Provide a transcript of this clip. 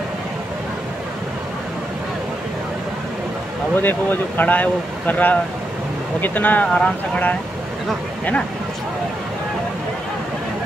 अब वो देखो, वो जो खड़ा है वो कर रहा है, वो कितना आराम से खड़ा है, है ना, है ना।